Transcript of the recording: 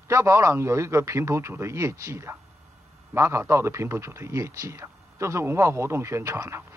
碉堡朗有一个平埔族的业绩啊，马卡道的平埔族的业绩啊，就是文化活动宣传啊。